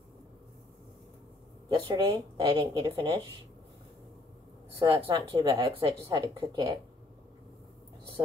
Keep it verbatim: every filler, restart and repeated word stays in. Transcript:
yesterday that I didn't get to finish. So that's not too bad because I just had to cook it. So.